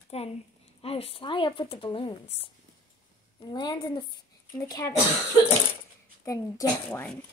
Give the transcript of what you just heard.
Then I would fly up with the balloons and land in the Cabbage Patch, then get one.